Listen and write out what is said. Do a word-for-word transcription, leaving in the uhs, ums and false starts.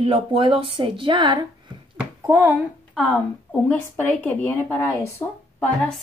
Lo puedo sellar con um, un spray que viene para eso, para